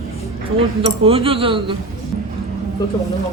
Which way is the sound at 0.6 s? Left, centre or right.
Right.